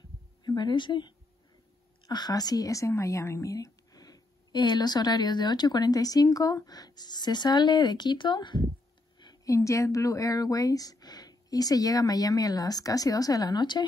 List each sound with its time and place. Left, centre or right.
0.4 s speech: left
2.0 s speech: left
9.2 s speech: left